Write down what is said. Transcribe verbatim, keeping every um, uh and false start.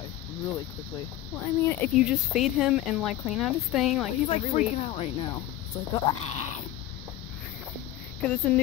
Really quickly. Well, I mean, if you just feed him and like clean out his thing, like He's like freaking every week. out right now. It's like, ah. Because it's a new.